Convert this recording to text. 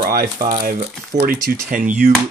i5 4210U.